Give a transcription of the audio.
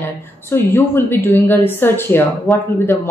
So you will be doing a research here. What will be the